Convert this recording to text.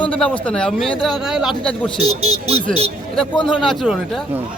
ব্যবস্থা নেই, আর মেয়েদের গায়ে লাঠিচার্জ করছে পুলিশে। এটা কোন ধরনের আচরণ এটা?